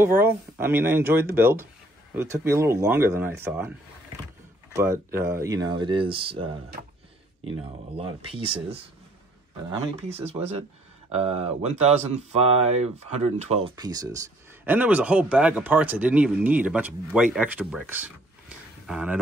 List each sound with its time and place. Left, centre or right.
0.0 s speech: centre
4.7 s speech: centre
10.2 s speech: centre